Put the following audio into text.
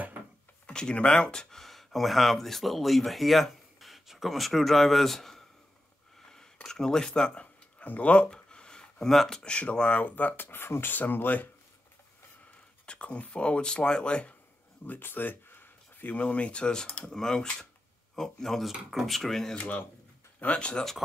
Jigging about, and we have this little lever here. So I've got my screwdrivers. I'm just going to lift that handle up, and that should allow that front assembly to come forward slightly, literally a few millimeters at the most. Oh, no, there's a grub screw in it as well. Now actually that's quite